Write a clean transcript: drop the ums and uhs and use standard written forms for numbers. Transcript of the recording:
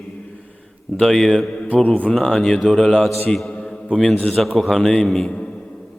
Daje porównanie do relacji pomiędzy zakochanymi.